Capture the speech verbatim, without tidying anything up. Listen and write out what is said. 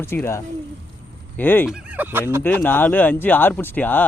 பிடிச்சிக்கிறா? ஏய், ரெண்டு நாலு அஞ்சு ஆறு பிடிச்சிட்டியா?